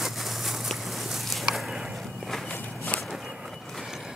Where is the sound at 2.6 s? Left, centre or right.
Left.